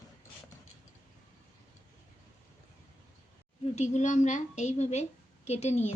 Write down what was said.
রুটিগুলো আমরা এইভাবে কেটে নিয়ে।